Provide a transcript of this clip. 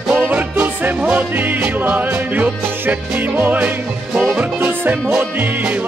Po vrtu sem hodila, ljubček ti moj, po vrtu sem hodila.